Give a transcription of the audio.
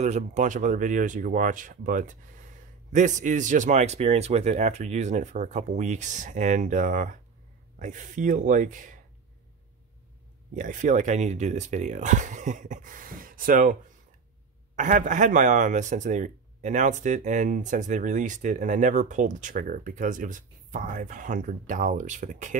There's a bunch of other videos you could watch, but this is just my experience with it after using it for a couple weeks, and I feel like I need to do this video. So I had my eye on this since they announced it and since they released it, and I never pulled the trigger because it was $500 for the kit.